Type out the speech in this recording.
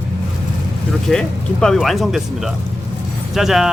이렇게 김밥이 완성됐습니다. 짜잔.